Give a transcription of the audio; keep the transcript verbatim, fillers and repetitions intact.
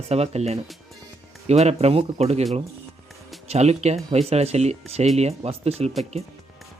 ಬಸವ ಕಲ್ಯಾಣ. ಇವರ ಪ್ರಮುಖ ಕೊಡುಗೆಗಳು ಚಾಲುಕ್ಯ ಹೊಯ್ಸಳ ಶೈಲಿ ಶೈಲಿಯ ವಾಸ್ತುಶಿಲ್ಪಕ್ಕೆ.